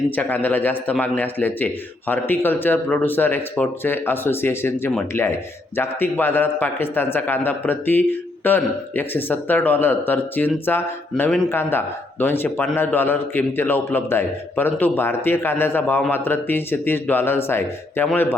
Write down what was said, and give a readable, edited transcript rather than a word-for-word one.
चीनच्या कांद्याला जास्त मागणी असल्याचे हॉर्टिकल्चर प्रोड्युसर एक्सपोर्टचे असोसिएशनचे म्हटले आहे. जागतिक बाजारात पाकिस्तानचा कांदा प्रति टन $170 तर चीनचा नवीन कांदा $250 किमतीला उपलब्ध आहे. परंतु भारतीय कांद्याचा भाव मात्र $330 आहे. त्यामुळे.